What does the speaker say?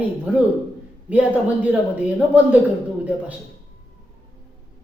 म्हणून मी आता मंदिरामध्ये येणं बंद करतो उद्यापासून.